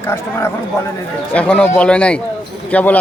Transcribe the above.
Customer এখনো বলেনি। এখনো বলে নাই, কেবল।